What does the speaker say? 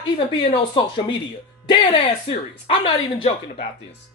Even being on social media. Dead ass serious. I'm not even joking about this.